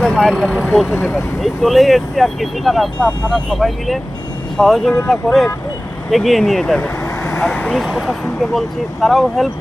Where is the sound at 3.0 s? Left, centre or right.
Centre.